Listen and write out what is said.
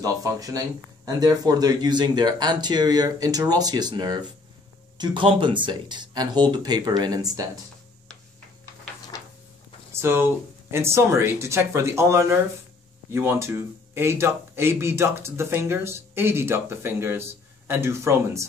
Not functioning, and therefore they're using their anterior interosseous nerve to compensate and hold the paper in instead. So, in summary, to check for the ulnar nerve, you want to abduct the fingers, adduct the fingers, and do Froment's.